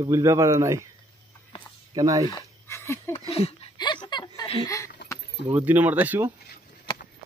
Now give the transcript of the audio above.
বুলিব পৰা নাই কেনাই, বহুত দিনৰ মূৰত আহিছোঁ।